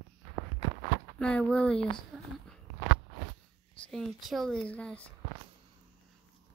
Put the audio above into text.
No, I will use that. So you kill these guys.